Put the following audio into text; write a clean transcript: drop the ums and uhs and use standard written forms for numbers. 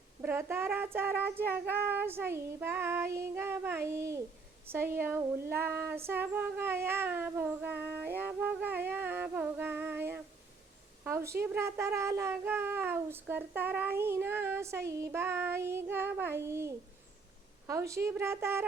भ्रताराचा राज्य ग सई बाई ग बाई, सय्य उल्हास भोगाया भोगाया भोगाया भोगाया. हौशी भ्राताराला ग हौस करता राहीना सई बाई ग बाई, हौशी भ्रातारा.